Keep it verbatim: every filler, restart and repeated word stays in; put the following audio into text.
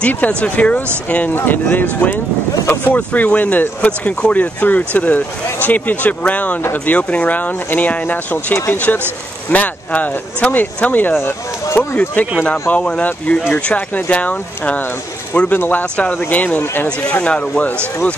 Defensive heroes in, in today's win, a four three win that puts Concordia through to the championship round of the opening round, N E I National Championships. Matt, uh, tell me, tell me, uh, what were you thinking when that ball went up? You, you're tracking it down. Um, would have been the last out of the game, and, and as it turned out, it was. What was